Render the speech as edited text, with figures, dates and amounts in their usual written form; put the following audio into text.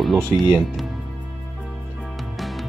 Lo siguiente.